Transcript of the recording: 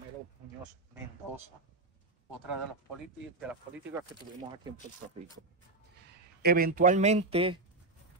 Muñoz Mendoza, otra de las políticas que tuvimos aquí en Puerto Rico. Eventualmente,